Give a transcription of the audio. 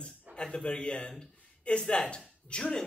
At the very end is that during